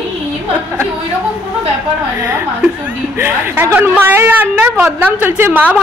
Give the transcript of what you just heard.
ডিম, ওই রকম কোনো ব্যাপার হয় না, মাংস ডিম মাছ। এখন মায়ের রান্নার বদনাম চলছে, মা।